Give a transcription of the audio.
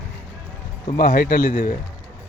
ತುಂಬ ಹೈಟಲ್ಲಿದ್ದೀವಿ.